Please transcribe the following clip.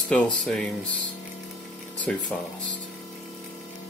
Still seems too fast.